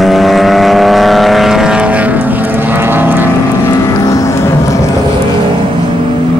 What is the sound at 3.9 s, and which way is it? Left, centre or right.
Music, left.